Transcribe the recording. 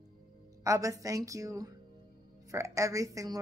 Abba, thank you for everything, Lord.